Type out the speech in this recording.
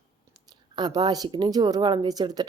അപ്പോൾ ആഷിക്കിനും ചോറ് വിളമ്പി വെച്ചെടുത്തിട്ട്.